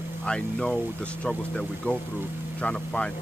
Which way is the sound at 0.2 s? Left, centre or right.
Centre.